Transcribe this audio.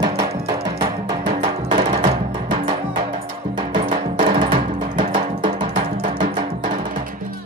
(no speech)